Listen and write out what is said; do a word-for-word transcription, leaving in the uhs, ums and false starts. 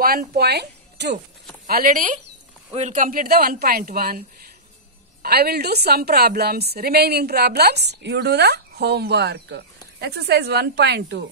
One point two. Already we will complete the one point one. I will do some problems. Remaining problems you do the homework. Exercise one point two.